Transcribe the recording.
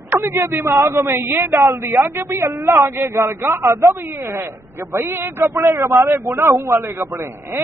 उनके दिमाग में ये डाल दिया कि भाई अल्लाह के घर का अदब ये है कि भाई ये कपड़े हमारे गुनाहों वाले कपड़े हैं।